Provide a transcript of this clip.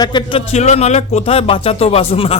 জ্যাকেটটা ছিল, নালে কোথায় বাঁচাতো বাসনা।